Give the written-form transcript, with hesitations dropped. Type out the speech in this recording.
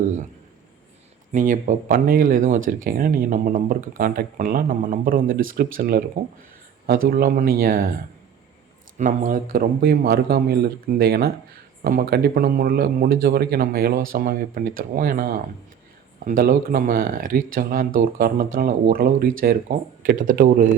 நீங்கள் இப்போ பண்ணைகள் எதுவும் வச்சுருக்கீங்கன்னா நீங்கள் நம்ம நம்பருக்கு கான்டாக்ட் பண்ணலாம். நம்ம நம்பர் வந்து டிஸ்கிரிப்ஷனில் இருக்கும். அதுவும் இல்லாமல் நீங்கள் நமக்கு ரொம்பவும் அருகாமையில் இருந்தீங்கன்னா நம்ம கண்டிப்பான முறையில் முடிஞ்ச வரைக்கும் நம்ம இலவசமாகவே பண்ணி தருவோம். ஏன்னா அந்தளவுக்கு நம்ம ரீச் ஆகலாம். அந்த ஒரு காரணத்தினால ஓரளவு ரீச் ஆகிருக்கோம். கிட்டத்தட்ட ஒரு.